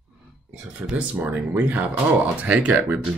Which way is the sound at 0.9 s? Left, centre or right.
Right.